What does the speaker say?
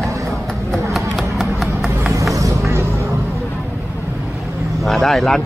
มาได้ร้าน